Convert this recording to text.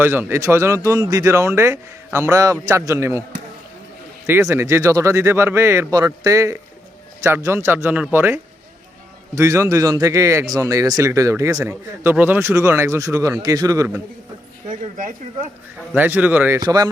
ছয়জন, এই ছয়জন নতুন দ্বিতীয় রাউন্ডে আমরা চারজন নেব, ঠিক আছে নি? যে যতটা দিতে পারবে এরপরতে চারজন, চারজনের পরে দুইজন, দুইজন থেকে একজন, এটা সিলেক্ট হয়ে যাবে, ঠিক আছে নি? তো প্রথমে শুরু করেন, একজন শুরু করেন। কে শুরু করবেন? যাই শুরু করেন সবাই।